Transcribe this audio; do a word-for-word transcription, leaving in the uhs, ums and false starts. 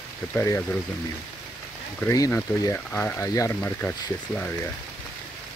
Тепер я зрозумів. Україна то є а, а ярмарка тщеславия.